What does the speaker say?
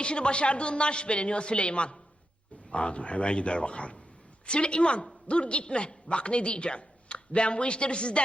İşini başardığından şüpheleniyor Süleyman. Anladım, hemen gider bakarım. Süleyman dur gitme. Bak ne diyeceğim. Ben bu işleri sizden